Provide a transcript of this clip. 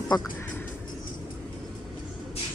Pak.